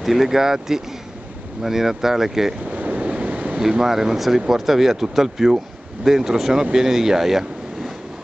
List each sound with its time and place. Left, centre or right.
0.0 s speech: centre
2.7 s waves: right
3.5 s speech: centre